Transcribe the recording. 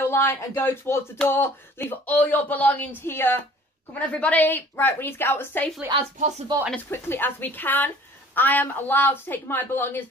Line and go towards the door. Leave all your belongings here. Come on, everybody. Right, we need to get out as safely as possible and as quickly as we can. I am allowed to take my belongings.